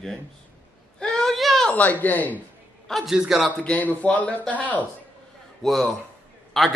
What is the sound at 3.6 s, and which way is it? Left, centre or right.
Speech, left.